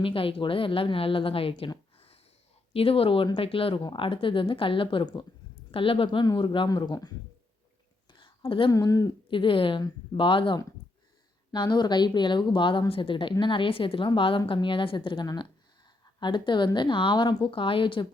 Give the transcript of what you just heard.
காய வைக்கக்கூடாது, எல்லாம் நிழல்ல தான் காய வைக்கணும். இது ஒரு 1.5 கிலோ இருக்கும். அடுத்தது வந்து கடலப்பருப்பு. கடலப்பருப்பு 100 கிராம் இருக்கும். அடுத்தது இது பாதாம். நான் வந்து ஒரு கைப்பிடி அளவுக்கு பாதாம் சேர்த்துக்கிட்டேன். இன்னும் நிறைய சேர்த்துக்கலாம், பாதாம் கம்மியாக தான் சேர்த்துருக்கேன் நான். அடுத்து வந்து நான் ஆவாரம் பூ காய வச்ச.